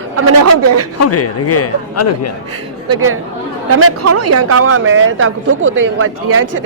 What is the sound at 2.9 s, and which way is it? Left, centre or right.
Speech, right.